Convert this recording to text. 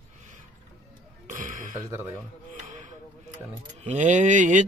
उलटा धरता येऊ ना. नाही. ये.